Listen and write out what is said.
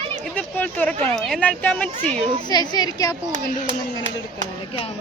ഇതിപ്പോൾ തുറക്കണോ? എന്നാൽ കമന്റ് ചെയ്യൂ. ശരിക്കും ആ പൂവിന്റെ ഉള്ളിൽ നിന്ന് ഇങ്ങനെ എടുക്കണല്ലേ ക്യാമറ.